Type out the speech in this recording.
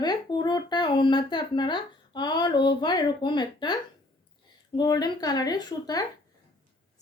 পুরোটা ওড়নাতে আপনারা all over এরকম একটা গোল্ডেন কালারের সুতার।